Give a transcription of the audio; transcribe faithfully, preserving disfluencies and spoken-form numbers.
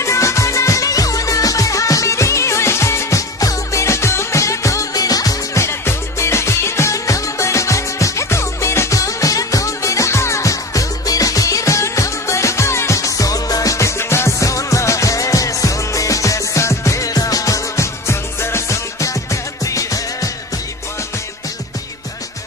ना बना ले यूं ना बढ़ा मेरी उलझन। तू मेरा तू मेरा तू मेरा मेरा तू मेरा hero number one है। तू मेरा तू मेरा तू मेरा हाँ तू मेरा hero number one. सोना कितना सोना है, सोने जैसा तेरा मन, सुन जरा सुन क्या कहती है दीवाने दिल की धड़कन।